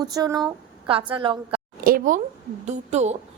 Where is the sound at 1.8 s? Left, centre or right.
Right.